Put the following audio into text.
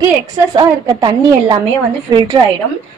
எக்ஸஸாக இருக்க தண்ணி எல்லாமே வந்து ஃபில்டர் ஆகிடும்.